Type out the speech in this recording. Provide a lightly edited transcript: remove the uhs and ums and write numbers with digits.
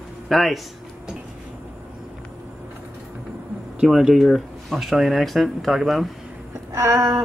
Nice. Do you want to do your Australian accent and talk about them?